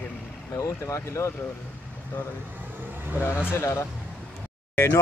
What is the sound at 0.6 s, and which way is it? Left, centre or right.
Speech, left.